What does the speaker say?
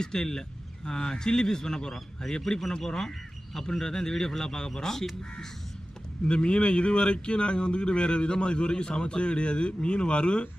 ஸ்டைலில் chilli piece பண்ண போகிறோம். அது எப்படி பண்ண போகிறோம் அப்படின்றத இந்த வீடியோ ஃபுல்லாக பார்க்க போகிறோம். இந்த மீனை இது வரைக்கும் நாங்கள் வந்துக்கிட்டு வேறு விதமாக இது வரைக்கும் சமைச்சதே கிடையாது. மீன் வரும்.